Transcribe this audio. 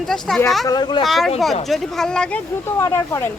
50 টাকা পার গজ। যদি ভাল লাগে দ্রুত অর্ডার করেন।